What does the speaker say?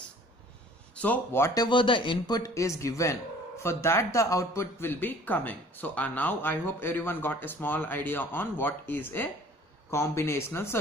So whatever the input is given, for that the output will be coming. So now I hope everyone got a small idea on what is a combinational circuit.